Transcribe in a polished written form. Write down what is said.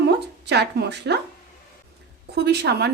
চাট মশলা, খুবই সামান্য।